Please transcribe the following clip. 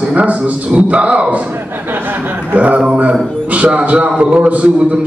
Seen that since 2000. Got on that Sean John Velour suit with them.